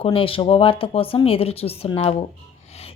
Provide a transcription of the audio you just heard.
శుభవార్త కోసం ఎదురు చూస్తున్నావు.